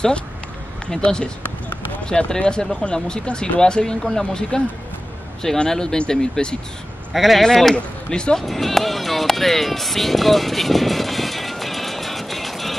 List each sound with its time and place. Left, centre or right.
0.8 s speech: centre
7.2 s speech: centre
7.4 s speech: centre
8.5 s music: centre